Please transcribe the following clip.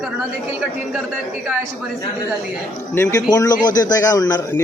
करणं देखील कठीण करतायत की काय अशी परिस्थिती झाली आहे. नेमके कोण लोक होते ते काय म्हणणार?